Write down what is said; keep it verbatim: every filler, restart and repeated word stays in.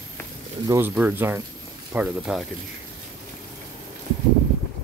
Those birds aren't part of the package.